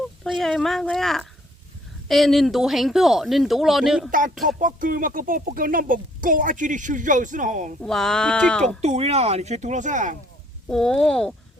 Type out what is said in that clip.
ตัวใหญ่มากเลยอ่ะ Nws ntuv heev puag, nws ntuv los nws tag nrho pob kws mas koj pob kws noj npaum nkaus dab tsi li sw zaws xwb no. Wow. Tsib rau tus li na, nws tsis tus no xwb.